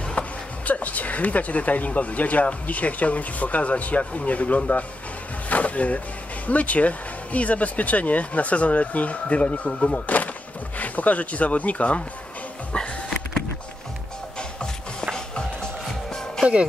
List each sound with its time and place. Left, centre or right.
0.2 s a sound: left
0.7 s speech: left
5.5 s music: left
6.4 s speech: left
10.8 s speech: left
12.7 s music: left
15.9 s music: centre